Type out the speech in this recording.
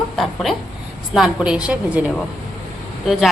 তারপরে স্নান করে এসে ভেজে নেব। তো।